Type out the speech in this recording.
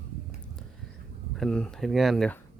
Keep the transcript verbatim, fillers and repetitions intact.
เพิ่นเฮ็ดงานเดี๋ยว